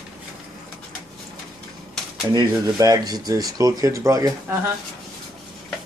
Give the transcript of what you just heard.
And these are the bags that the school kids brought you? Uh-huh.